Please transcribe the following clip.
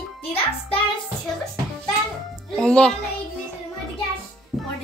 Biraz ders çalış. Ben Allah. Rüzgar'la ilgilenirim. Hadi gel. Orada.